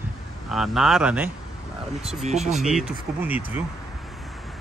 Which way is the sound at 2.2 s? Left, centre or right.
Right.